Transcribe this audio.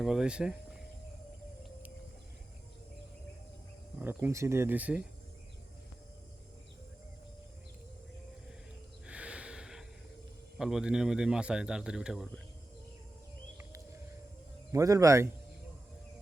গজাইছে, আমরা কুমচি দিয়ে দিছি। অল্প দিনের মধ্যে মাছ আয় তাড়াতাড়ি উঠে পড়বে। মহিদুল ভাই।